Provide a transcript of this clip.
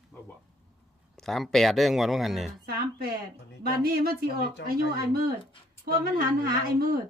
บ่บอก 38ได้งวดว่างั้นนี่ 38บัดนี้มันสิออกอายุไอ้มืดเพราะมันหันหาไอ้มืด